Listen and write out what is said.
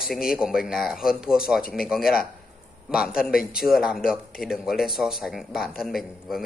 Suy nghĩ của mình là hơn thua so chính mình, có nghĩa là bản thân mình chưa làm được thì đừng có lên so sánh bản thân mình với người.